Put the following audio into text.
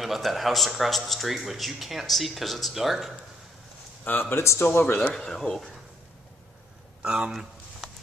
About that house across the street, which you can't see because it's dark, but it's still over there, I hope.